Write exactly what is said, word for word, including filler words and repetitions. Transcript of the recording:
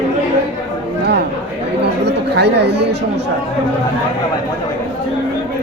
না, এই মাছগুলো তো খাই না, এর লেগে সমস্যা।